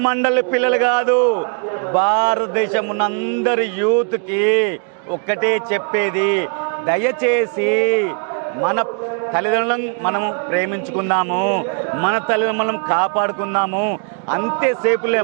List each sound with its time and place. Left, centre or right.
0.0 s a man's voice: right